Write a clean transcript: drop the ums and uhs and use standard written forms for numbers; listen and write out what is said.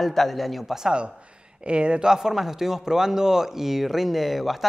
Alta del año pasado. De todas formas lo estuvimos probando y rinde bastante.